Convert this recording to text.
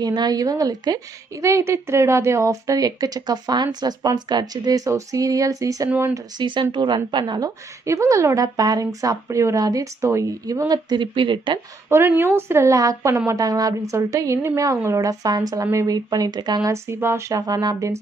ஏன்னா இவங்களுக்கு இதயத்தை திருடாதே ஆஃப்டர் எக்கச்சக்க ஃபேன்ஸ் ரெஸ்பான்ஸ் கிடச்சிது. So serial season 1 season 2 run பண்ணாலும் இவங்களோட பேரிங்ஸ் அப்படி ஒரு அடிட்ஸ். ஸோ இவங்க திருப்பி ரிட்டன் ஒரு நியூ சீரியலில் ஆக்ட் பண்ண மாட்டாங்களா அப்படின்னு சொல்லிட்டு இன்னுமே அவங்களோட ஃபேன்ஸ் எல்லாமே வெயிட் பண்ணிட்டு இருக்காங்க. சிவா ஷஹானா அப்படின்னு.